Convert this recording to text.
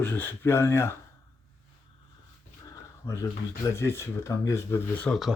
Sypialnia. Może być dla dzieci, bo tam jest zbyt wysoko.